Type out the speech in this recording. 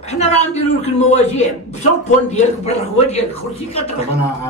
حنا راه نديرو لك المواجع بشامبون ديالك بالرغوه ديالك خرجتي كترغي. طب أنا.